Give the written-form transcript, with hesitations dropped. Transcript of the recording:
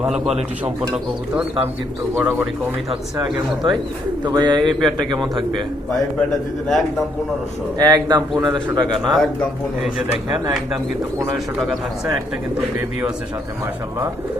ভালো কোয়ালিটি সম্পন্ন কবুতর, দাম কিন্তু বরাবরই কমই থাকছে আগের মতোই। তো ভাইয়া, এই পেয়ারটা কেমন থাকবে? ভাই, এই পেয়ারটা যদি একদম 1500। একদম 1500 টাকা না? একদম 1500। এই যে দেখেন, একদম কিন্তু 1500 টাকা থাকছে। একটা কিন্তু বেবিও আছে সাথে, মাশাআল্লাহ।